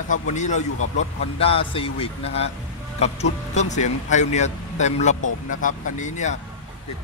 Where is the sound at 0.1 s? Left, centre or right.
Centre.